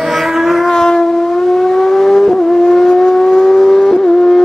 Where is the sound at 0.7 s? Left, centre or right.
Centre.